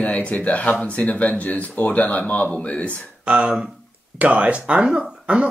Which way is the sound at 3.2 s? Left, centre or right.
Right.